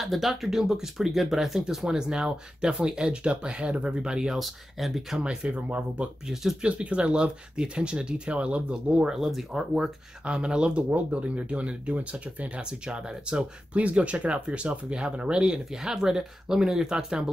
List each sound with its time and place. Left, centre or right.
0.0 s speech: centre
4.4 s speech: centre
5.2 s speech: right
5.7 s speech: right
6.6 s speech: right
9.5 s speech: centre
10.2 s speech: right
10.9 s speech: right; by 17.2 s centre